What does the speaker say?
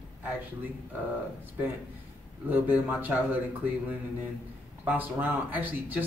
Actually, spent a little bit of my childhood in Cleveland and then bounced around. Actually, just